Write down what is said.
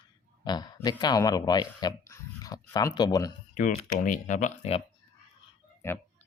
เลข9มาหลักร้อยครับ สามตัวบนอยู่ตรงนี้นะครับเนาะนี่ครับ ครับ